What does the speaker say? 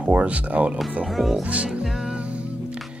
pours out of the holes.